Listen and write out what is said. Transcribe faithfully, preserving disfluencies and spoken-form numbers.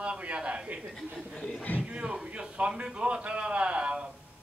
याद आयो कि यो यो सम्यक हो अथवा।